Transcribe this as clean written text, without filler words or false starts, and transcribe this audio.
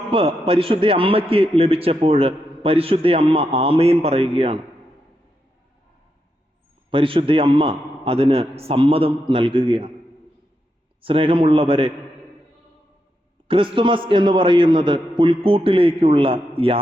പരിശുദ്ധ അമ്മയ്ക്ക് ലഭിച്ചപ്പോൾ പരിശുദ്ധ അമ്മ ആമേൻ പറയുകയാണ്. പരിശുദ്ധ അമ്മ അതിന് സമ്മതം നൽകുകയാണ്. സ്നേഹമുള്ളവരെ, ക്രിസ്തുമസ് എന്ന് പറയുന്നത് പുൽക്കൂട്ടിലേക്കുള്ള